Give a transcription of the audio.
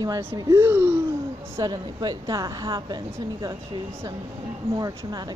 You want to see me suddenly, but that happens when you go through some more traumatic.